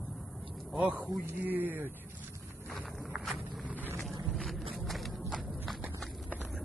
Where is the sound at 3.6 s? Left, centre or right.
Right.